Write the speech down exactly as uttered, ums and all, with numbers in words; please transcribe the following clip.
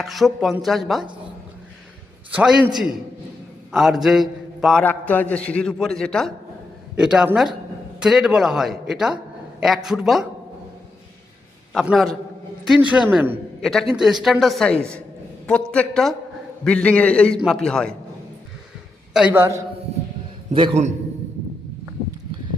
একশো পঞ্চাশ বা ছয় ইঞ্চি। আর যে পা রাখতে হয় যে সিঁড়ির উপরে যেটা, এটা আপনার থ্রেড বলা হয়, এটা এক ফুট বা আপনার তিনশো এমএম। এটা কিন্তু স্ট্যান্ডার্ড সাইজ, প্রত্যেকটা বিল্ডিংয়ে এই মাপই হয়। এইবার দেখুন।